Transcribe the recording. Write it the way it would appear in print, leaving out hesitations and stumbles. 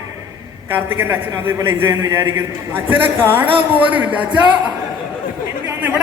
കാർത്തികന്റെ അച്ഛനും അതേപോലെ എൻജോയ് എന്ന് വിചാരിക്കുന്നു. അച്ഛനെ കാണാൻ പോലും ഇല്ല അച്ഛാ. എനിക്ക് തോന്നുന്നു ഇവിടെ.